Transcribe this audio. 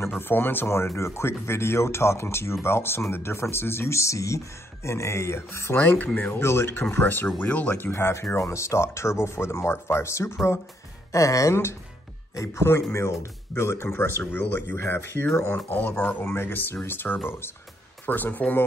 Performance. I wanted to do a quick video talking to you about some of the differences you see in a flank mill billet compressor wheel like you have here on the stock turbo for the Mark V Supra, and a point milled billet compressor wheel like you have here on all of our Omega series turbos. First and foremost,